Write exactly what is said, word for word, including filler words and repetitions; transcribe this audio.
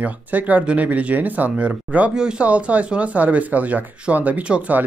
Tekrar dönebileceğini sanmıyorum. Rabiot ise altı ay sonra serbest kalacak. Şu anda birçok talip